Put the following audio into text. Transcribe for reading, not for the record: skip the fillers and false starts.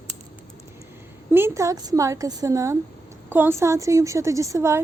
Mintax markasının konsantre yumuşatıcısı var.